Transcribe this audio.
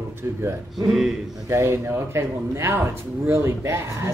Too good. Jeez. Okay, and okay, well now it's really bad.